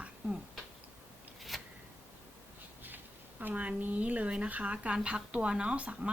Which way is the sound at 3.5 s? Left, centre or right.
Right.